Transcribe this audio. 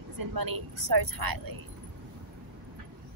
And money so tightly.